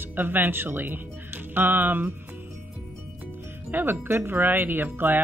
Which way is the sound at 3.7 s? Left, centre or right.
Right.